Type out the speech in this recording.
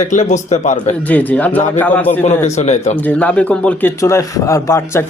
দেখলে বুঝতে পারবে। জি জি। আর যারা নাভি কম্বল কোনো কিছু নেই তো? জি, নাভি কম্বল কিচ্ছু নাই। আর বাচ্চা।